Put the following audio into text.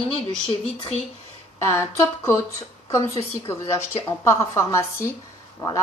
De chez Vitry, un top coat comme ceci que vous achetez en parapharmacie. Voilà.